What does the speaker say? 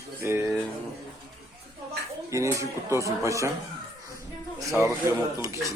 Yeni yaşın kutlu olsun paşam. Sağlık ve mutluluk için.